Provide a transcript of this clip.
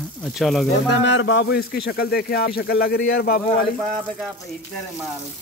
अच्छा लग रहा है। मैं अरबाब हूँ, इसकी शक्ल देखे आप, शक्ल लग रही है अरबाबों वाली।